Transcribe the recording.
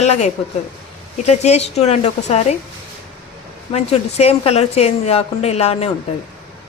నల్లగా అయిపోతుంది. ఇట్లా చేసి చూడండి ఒకసారి, మంచిగా ఉంటుంది. Same colour change కాకుండా ఇలానే ఉంటుంది.